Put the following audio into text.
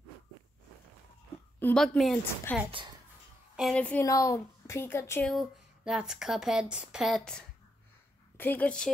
Mugman's pet. And if you know Pikachu, that's Cuphead's pet. Pikachu.